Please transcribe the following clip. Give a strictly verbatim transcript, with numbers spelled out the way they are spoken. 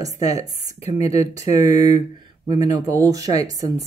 That's committed to women of all shapes and